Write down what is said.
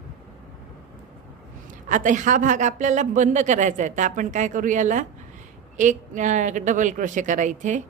आता हा भाग आपल्याला बंद करायचा आहे, तर आपण काय करू, याला एक डबल क्रोशे करा इथे.